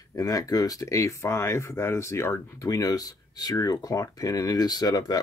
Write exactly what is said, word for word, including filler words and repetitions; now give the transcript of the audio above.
And that goes to A five. That is the Arduino's serial clock pin, and it is set up that